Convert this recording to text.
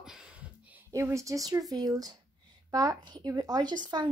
It was just revealed back, I just found